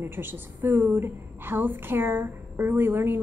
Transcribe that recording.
Nutritious food, health care, early learning.